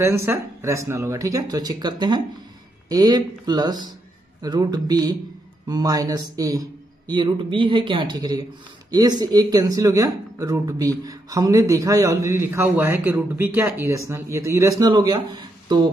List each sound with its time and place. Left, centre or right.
0.0 s speech: centre